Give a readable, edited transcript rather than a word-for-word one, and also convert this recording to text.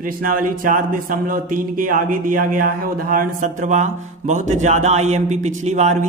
प्रश्नावली 4.3 के आगे दिया गया है उदाहरण 17वां, बहुत ज्यादा आईएमपी पिछली बार भी।